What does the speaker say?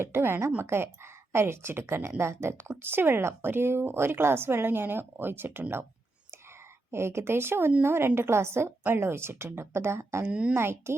ഇട്ട് വേണം നമുക്ക് അരച്ചെടുക്കാൻ. ഇതാ കുറച്ച് വെള്ളം, ഒരു ഗ്ലാസ് വെള്ളം ഞാൻ ഒഴിച്ചിട്ടുണ്ടാവും. ഏകദേശം 1-2 ഗ്ലാസ് വെള്ളം ഒഴിച്ചിട്ടുണ്ട്. അപ്പോൾ ഇതാ നന്നായിട്ട്.